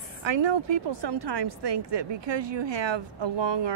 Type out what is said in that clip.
I know people sometimes think that because you have a long